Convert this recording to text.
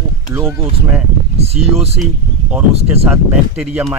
लोग उसमें COC और उसके साथ बैक्टीरिया।